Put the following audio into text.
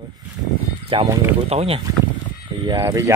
Chào mọi người buổi tối nha. Thì bây giờ.